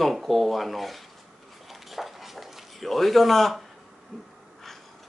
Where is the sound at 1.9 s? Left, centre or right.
Centre.